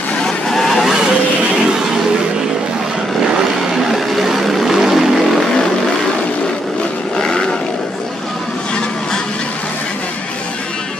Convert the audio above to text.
(no speech)